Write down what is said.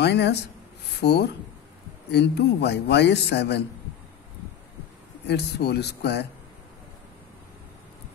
Minus 4 into y, y is 7, its whole square.